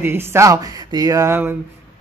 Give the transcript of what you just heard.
Thì sao? Thì.